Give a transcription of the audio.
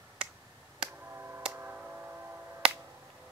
(no speech)